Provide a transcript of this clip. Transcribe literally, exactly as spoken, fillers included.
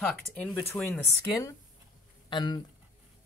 Tucked in between the skin and